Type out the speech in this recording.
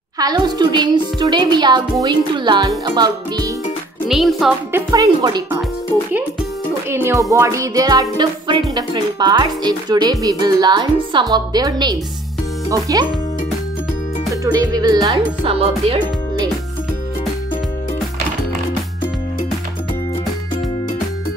Hello students, today we are going to learn about the names of different body parts. Okay, so in your body there are different, different parts, and today we will learn some of their names. Okay, so today we will learn some of their names.